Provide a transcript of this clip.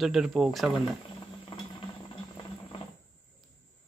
डरपोक सा बंदा।